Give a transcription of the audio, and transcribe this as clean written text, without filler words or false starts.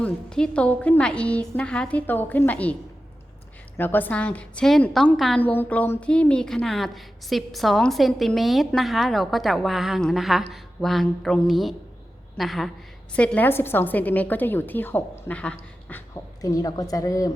ที่โตขึ้นมาอีกนะคะ ที่โตขึ้นมาอีก เราก็สร้าง เช่นต้องการวงกลมที่มีขนาด 12 เซนติเมตรนะคะ เราก็จะวางนะคะ วางตรงนี้นะคะ เสร็จแล้ว 12 เซนติเมตรก็จะอยู่ที่ 6 นะคะ6ทีนี้เราก็จะเริ่ม